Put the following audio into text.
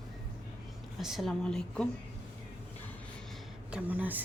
আসসালামু আলাইকুম, কেমন আছেন?